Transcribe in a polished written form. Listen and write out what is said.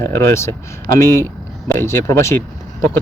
রয়েছে। আমি যে প্রবাসী পক্ষ।